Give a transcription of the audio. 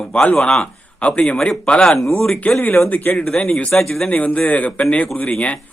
வாழ்வானா அப்படிங்கிற மாதிரி பல 100 கேள்விகளை வந்து கேட்டுட்டு தான் நீங்க விசாரிச்சுட்டு தான் நீங்க வந்து பெண்ணையே கொடுக்குறீங்க.